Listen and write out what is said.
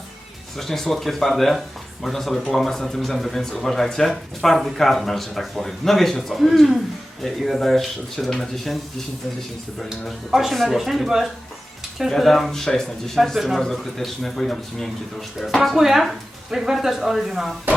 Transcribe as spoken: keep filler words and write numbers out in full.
Strasznie słodkie, twarde. Można sobie połamać na tym zęby, więc uważajcie. Twardy karmel, że tak powiem. No wiecie, o co chodzi. Mm. Ile dajesz od siedem na dziesięć? dziesięć na dziesięć ty pewnie dasz, bo to jest osiem na dziesięć, słodkie. bo jest ciężko. Ja dam sześć na dziesięć, jestem Tak, pyszne. bardzo krytyczny, powinno być miękkie troszkę. Smakuje jak Werther's Original.